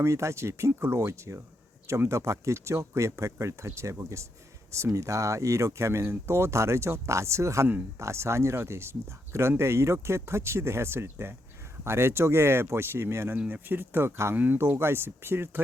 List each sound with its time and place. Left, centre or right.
0.0 s speech: right
13.5 s speech: right